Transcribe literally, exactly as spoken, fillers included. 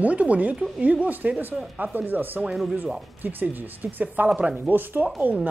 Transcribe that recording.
Muito bonito e gostei dessa atualização aí no visual. O que que você diz? O que que você fala pra mim? Gostou ou não?